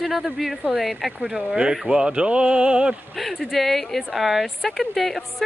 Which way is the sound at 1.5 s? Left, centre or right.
Centre.